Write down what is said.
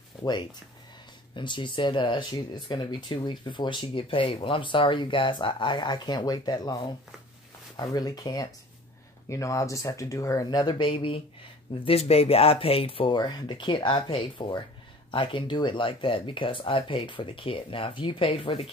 Wait. And she said it's going to be 2 weeks before she get paid. Well, I'm sorry, you guys. I can't wait that long. I really can't. You know, I'll just have to do her another baby. This baby I paid for. The kit I paid for. I can do it like that because I paid for the kit. Now, if you paid for the